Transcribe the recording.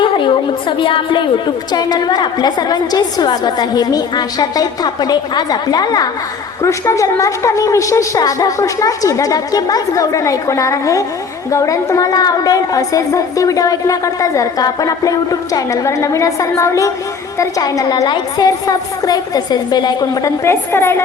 हरिओम उत्सव या आपल्या यूट्यूब चॅनलवर आपल्या सर्वांचे स्वागत आहे. मी आशाताई थापडे आज आपल्याला कृष्ण जन्माष्टमी विशेष राधाकृष्णाची धडाकेबाज गवळण ऐकवणार आहे. गवळण तुम्हाला आवडेल. असेच भक्ती व्हिडिओ ऐकण्याकरता जर का आपण आपल्या यूट्यूब चॅनलवर नवीन असाल माऊली, तर चॅनलला like, share, subscribe तसेच bell icon button press करायला.